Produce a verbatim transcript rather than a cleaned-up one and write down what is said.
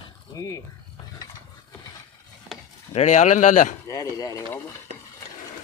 Ready હાલે ને દાદા? Ready ready.